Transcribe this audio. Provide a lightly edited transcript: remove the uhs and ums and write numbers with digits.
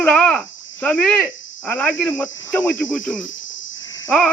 రా స్వామి, ఆ లాగిని మొత్తం వచ్చి కూర్చున్నాడు.